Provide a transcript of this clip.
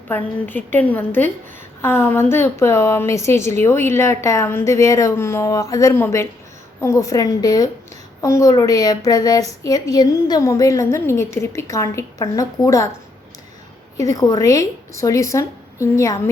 Return வந்து வந்து இப்போ மெசேஜ்லேயோ இல்லை வந்து வேறு அதர் மொபைல், உங்கள் ஃப்ரெண்டு, உங்களுடைய பிரதர்ஸ், எந்த மொபைல்லேருந்தும் நீங்கள் திருப்பி கான்டெக்ட் பண்ணக்கூடாது. இதுக்கு ஒரே சொல்யூஷன், நீங்கள்.